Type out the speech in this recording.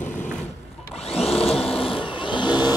(no speech)